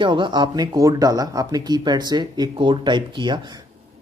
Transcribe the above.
क्या होगा, आपने कोड डाला, आपने कीपैड से एक कोड टाइप किया।